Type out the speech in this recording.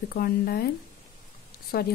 Epicondyle, sorry,